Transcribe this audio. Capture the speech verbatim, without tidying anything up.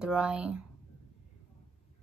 Dry.